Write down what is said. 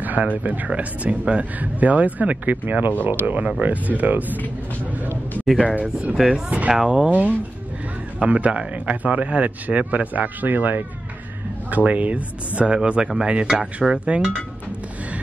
Kind of interesting, but they always kind of creep me out a little bit whenever I see those. You guys, this owl, I'm dying. I thought it had a chip, but it's actually like glazed, so it was like a manufacturer thing.